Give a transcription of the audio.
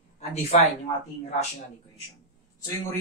Undefined yung ating rational equation. So yung